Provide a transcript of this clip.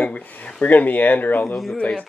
We're going to meander all over the place.